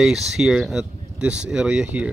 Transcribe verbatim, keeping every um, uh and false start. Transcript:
Place here at this area here.